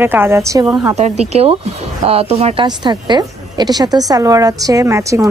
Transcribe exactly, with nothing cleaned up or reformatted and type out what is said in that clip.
কাজ আছে এবং হাতার দিকেও তোমার কাজ থাকবে। এটার সাথেও সালোয়ার আছে ম্যাচিং।